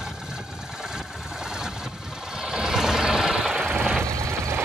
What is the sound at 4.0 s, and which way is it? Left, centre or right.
Vehicle, right.